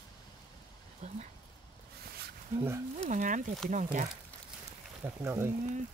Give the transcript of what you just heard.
เบิ่งมา น่ะ มางามแท้พี่น้องจ้ะ จ้ะพี่น้องเอ้ย